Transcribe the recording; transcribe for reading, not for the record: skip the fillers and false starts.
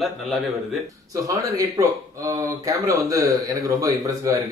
நல்லாவே வருது. So honour 8 Pro camera வந்து எனக்கு ரொம்ப இம்ப்ரெசிவா இருக்கு.